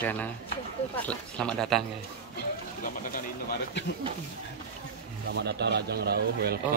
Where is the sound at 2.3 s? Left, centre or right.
Left.